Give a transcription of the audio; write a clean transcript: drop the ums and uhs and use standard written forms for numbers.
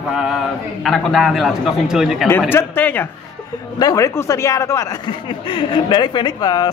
Và Anaconda nên là chúng ta không chơi những cái Biến chất thế nhỉ. Đây không phải Crusadia đâu các bạn ạ. Đấy là Phoenix và.